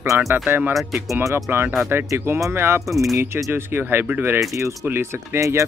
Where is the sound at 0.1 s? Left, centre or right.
Right.